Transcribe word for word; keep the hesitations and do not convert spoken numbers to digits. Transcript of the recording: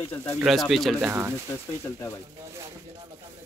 चलता है। ट्रस्ट पे चलता है, हाँ। ट्रस्ट पे ही चलता है भाई।